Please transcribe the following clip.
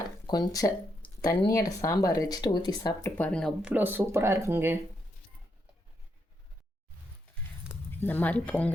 கொஞ்சம் தண்ணியோட சாம்பார் வச்சுட்டு ஊற்றி சாப்பிட்டு பாருங்கள், அவ்வளோ சூப்பராக இருக்குங்க. இந்த மாதிரி பொங்கல்.